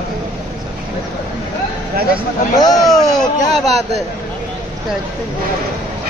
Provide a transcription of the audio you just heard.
ओ क्या बात है।